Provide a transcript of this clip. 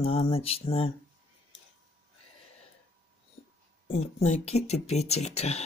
Изнаночная. Вот накид и петелька.